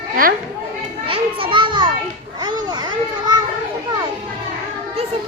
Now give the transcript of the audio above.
हा. आमचा बाबा.